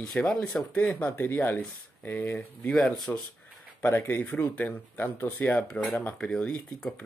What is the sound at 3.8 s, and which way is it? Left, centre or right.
Speech, left.